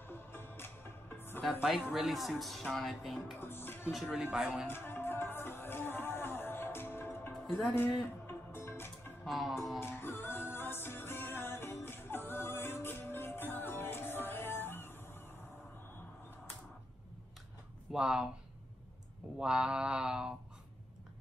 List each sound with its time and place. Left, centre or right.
0.0 s music: left
1.9 s mantra: centre
2.1 s speech: centre
3.3 s speech: left
4.1 s mantra: centre
4.6 s music: left
9.2 s speech: centre
9.8 s music: left
17.9 s mantra: centre
19.3 s mantra: centre